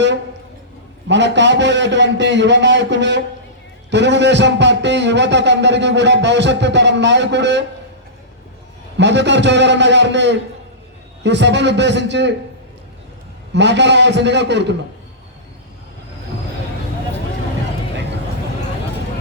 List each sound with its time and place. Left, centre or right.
1.0 s a man's voice: right
9.0 s a man's voice: right
13.5 s a man's voice: right